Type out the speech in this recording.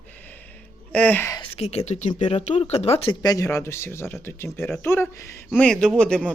Скільки тут температурка? 25 градусів зараз тут температура. Ми доводимо.